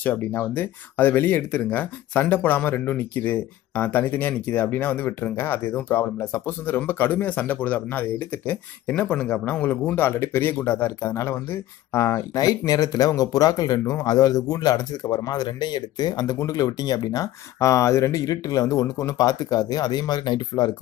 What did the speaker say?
அப்படின்னா வந்து அதை வெளியே எடுத்துருங்க. சண்டை போடாமல் ரெண்டும் நிற்கிது, தனித்தனியாக நிற்கிது அப்படின்னா வந்து விட்டுருங்க, அது எதுவும் ப்ராப்ளம் இல்லை. சப்போஸ் வந்து ரொம்ப கடுமையாக சண்டை போடுது அப்படின்னா அதை எடுத்துட்டு என்ன பண்ணுங்க அப்படின்னா, உங்களுக்கு கூண்டு ஆல்ரெடி பெரிய கூண்டாக தான் இருக்குது. அதனால வந்து நைட் நேரத்தில் உங்கள் புறாக்கள் ரெண்டும் அதாவது கூண்டில் அடைஞ்சதுக்கு அப்புறமா அது ரெண்டையும் எடுத்து அந்த கூண்டுக்குள்ளே விட்டீங்க அப்படின்னா அது ரெண்டும் இருட்டுல வந்து ஒன்றுக்கு ஒன்று பார்த்துக்காது. அதே மாதிரி நைட்டு ஃபுல்லாக இருக்கும்.